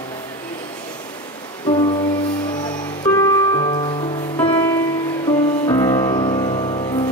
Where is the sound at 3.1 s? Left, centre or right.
Centre.